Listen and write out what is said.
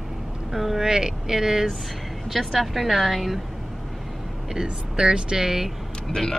All right, it is just after 9. It is Thursday. The